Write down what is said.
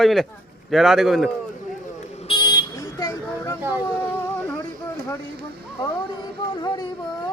মিলে জয় রাধে গোবিন্দ। হরি বল হরি বল হরি বল হরি বল।